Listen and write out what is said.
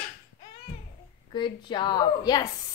Good job. Yes.